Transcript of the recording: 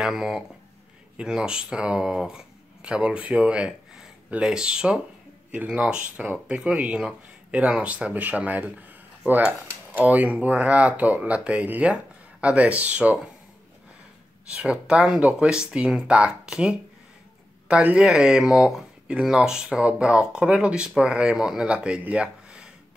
Abbiamo il nostro cavolfiore lesso, il nostro pecorino e la nostra besciamella. Ora ho imburrato la teglia, adesso sfruttando questi intacchi taglieremo il nostro broccolo e lo disporremo nella teglia.